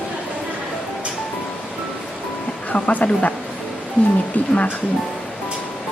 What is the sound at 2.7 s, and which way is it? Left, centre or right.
Speech, left.